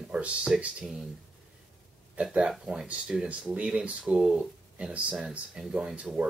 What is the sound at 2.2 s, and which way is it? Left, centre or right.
Speech, centre.